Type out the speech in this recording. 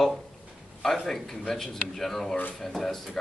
I think conventions in general are a fantastic